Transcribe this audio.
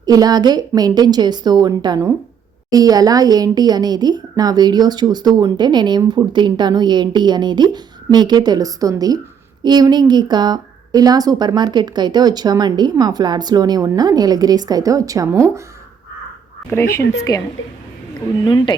ఇలాగే మెయింటైన్ చేస్తూ ఉంటాను. ఇది ఎలా ఏంటి అనేది నా వీడియోస్ చూస్తూ ఉంటే నేనేం ఫుడ్ తింటాను ఏంటి అనేది మీకే తెలుస్తుంది. ఈవినింగ్ ఇక ఇలా సూపర్ మార్కెట్కి అయితే వచ్చామండి. మా ఫ్లాట్స్లోనే ఉన్న నీలగిరీస్కి అయితే వచ్చాము. డెకరేషన్స్కి ఏమో ఉండుంటాయి.